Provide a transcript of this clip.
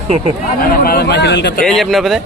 ఏం చెప్పినా పదే?